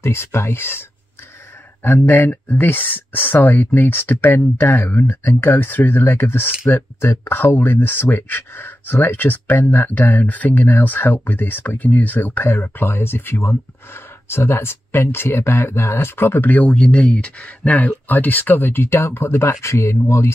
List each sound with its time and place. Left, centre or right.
0.0 s speech: left
2.0 s speech: left; by 17.7 s centre
17.7 s speech: left